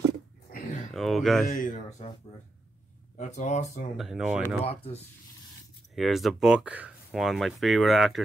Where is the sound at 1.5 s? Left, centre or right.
Left.